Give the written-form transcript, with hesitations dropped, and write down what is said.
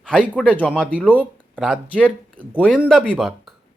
হাইকোর্টে জমা দিল রাজ্যের গোয়েন্দা বিভাগ।